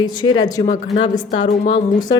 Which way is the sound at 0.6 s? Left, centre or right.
Left.